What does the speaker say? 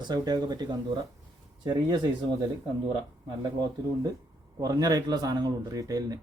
കുട്ടികൾക്ക് പറ്റിയ കന്തൂറ, ചെറിയ സൈസ് മുതൽ കന്തൂറ നല്ല ക്ലോത്തിലും ഉണ്ട്, കുറഞ്ഞ റേറ്റുള്ള സാധനങ്ങളുണ്ട് റീറ്റെയിലിന്.